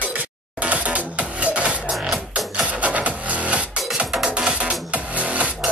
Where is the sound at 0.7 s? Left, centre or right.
Right.